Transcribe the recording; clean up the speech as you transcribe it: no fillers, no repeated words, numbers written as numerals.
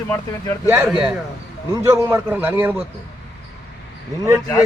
ಮಾಡ್ತೀವಿ ಅಂತ ಹೇಳ್ತಾರೆ. ಯಾರಿಗೆ? ನಿನ್ ಜೋಬ್ ಮಾಡ್ಕೊಂಡು ನನಗೇನು ಗೊತ್ತು? ನಿನ್ನ.